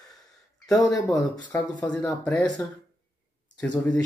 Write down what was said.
Então, né, mano, pros caras não fazerem na pressa, resolvi deixar.